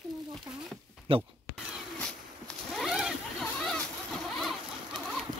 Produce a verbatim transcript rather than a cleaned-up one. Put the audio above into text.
Can I go back? No.